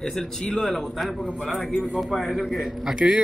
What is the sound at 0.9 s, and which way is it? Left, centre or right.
A man's voice, centre.